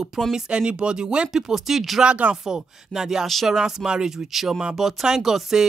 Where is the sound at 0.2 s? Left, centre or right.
Centre.